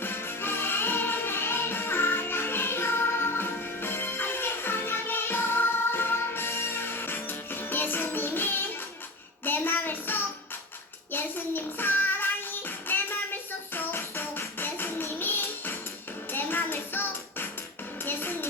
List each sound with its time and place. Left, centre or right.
0.0 s music: left
9.4 s child singing: left
12.9 s music: left